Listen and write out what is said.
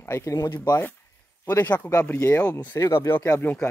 Aí aquele monte de baia. Vou deixar com o Gabriel, não sei, o Gabriel quer abrir um canal.